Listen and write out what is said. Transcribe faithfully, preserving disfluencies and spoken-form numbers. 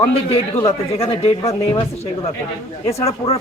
Only ডেটগুলোতে, যেখানে date বা name আছে সেগুলোতে। এছাড়া পুরো।